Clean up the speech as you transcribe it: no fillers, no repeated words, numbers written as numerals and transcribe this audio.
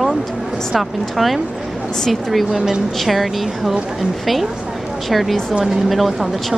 Stop in time. See three women, Charity, Hope, and Faith. Charity is the one in the middle with all the children.